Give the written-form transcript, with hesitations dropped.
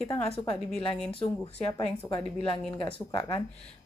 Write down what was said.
Kita nggak suka dibilangin, sungguh siapa yang suka dibilangin nggak suka kan?